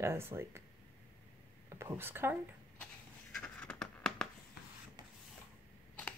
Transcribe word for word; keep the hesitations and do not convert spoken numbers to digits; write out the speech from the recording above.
As like a postcard.